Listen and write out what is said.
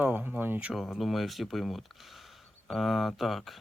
Ну нічого, думаю, всі поймуть. Так.